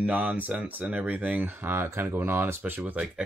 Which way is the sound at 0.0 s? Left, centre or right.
Right.